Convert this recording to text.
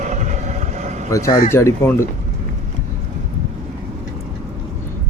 ചാടി ചാടി പോണ്ട്.